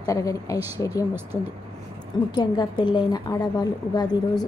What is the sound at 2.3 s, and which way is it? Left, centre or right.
A woman's voice, centre.